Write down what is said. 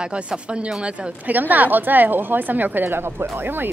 大概10分鐘咧就係咁，但係我真係好開心有佢哋兩個陪我，因為。